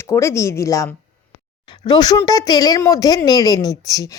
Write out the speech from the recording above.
করে দিয়ে দিলাম। রসুনটা তেলের মধ্যে নেড়ে নিচ্ছি।